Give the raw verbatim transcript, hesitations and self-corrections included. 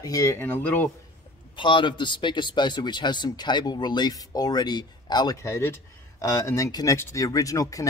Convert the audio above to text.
Here in a little part of the speaker spacer which has some cable relief already allocated, uh, and then connects to the original connector.